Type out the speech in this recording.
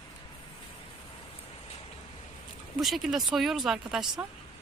Bu şekilde soyuyoruz arkadaşlar.